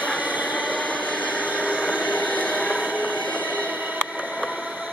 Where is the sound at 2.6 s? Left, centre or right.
Right.